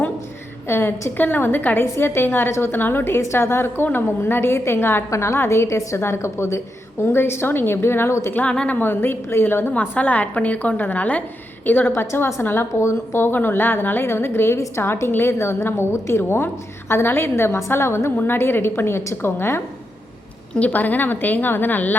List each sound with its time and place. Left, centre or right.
0.7 s a woman's voice: left
7.0 s a woman's voice: left
8.4 s a woman's voice: left
8.8 s a woman's voice: left
9.7 s a woman's voice: left
12.8 s speech: left
13.2 s a woman's voice: left
20.6 s a woman's voice: left